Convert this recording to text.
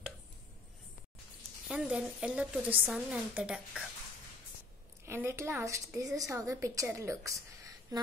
And then yellow to the sun and the duck. And at last, this is how the picture looks.